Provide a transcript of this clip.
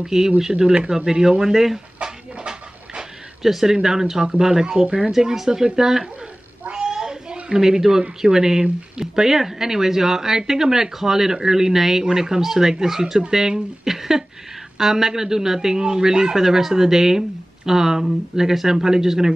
We should do like a video one day. Just sitting down and talk about like co-parenting and stuff like that. And maybe do a Q&A. But yeah, anyways, y'all, I think I'm gonna call it an early night when it comes to like this YouTube thing. I'm not gonna do nothing really for the rest of the day. Like I said, I'm probably just gonna